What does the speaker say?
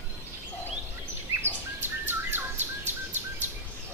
(no speech)